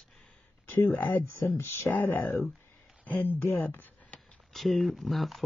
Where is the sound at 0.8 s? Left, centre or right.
Left.